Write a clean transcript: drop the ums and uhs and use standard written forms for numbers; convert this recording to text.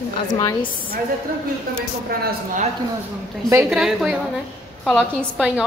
As mais... Mas é tranquilo também comprar nas máquinas, não tem bem tranquilo, segredo, não. Né? Coloca em espanhol.